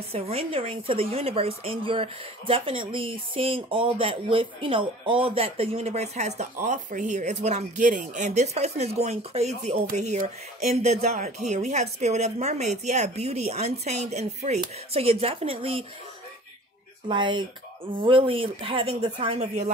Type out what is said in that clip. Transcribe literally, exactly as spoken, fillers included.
Surrendering to the universe, and you're definitely seeing all that with, you know, all that the universe has to offer here is what I'm getting. And this person is going crazy over here in the dark here. We have Spirit of Mermaids. Yeah, beauty, untamed and free. So you're definitely like really having the time of your life.